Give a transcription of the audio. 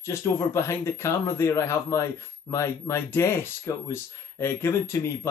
Just over behind the camera there, I have my desk. It was given to me